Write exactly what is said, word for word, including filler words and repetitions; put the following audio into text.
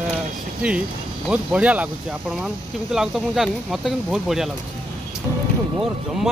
City ବହୁତ ବଢ଼ିଆ ଲାଗୁଛି। ଆପଣମାନଙ୍କୁ କେମିତି ଲାଗୁଥିବ ମୁଁ ଜାଣିନି, ମୋତେ କିନ୍ତୁ ବହୁତ ବଢ଼ିଆ ଲାଗୁଛି। କିନ୍ତୁ ମୋର ଜମା।